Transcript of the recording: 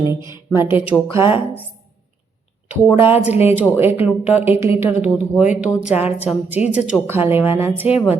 નહીં. માટે ચોખા થોડા જ લેજો. 1 લીટર દૂધ હોય તો 4 ચમચી જ ચોખા લેવાના છે.